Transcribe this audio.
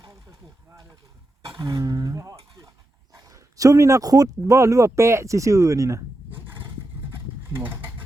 ซุมนี่นะขุดบ่ หรือว่าแปะซื่อๆ นี่นะ บ่